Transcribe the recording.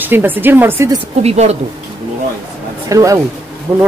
بس دي المرسيدس الكوبي برضو. بولورايز. حلو قوي.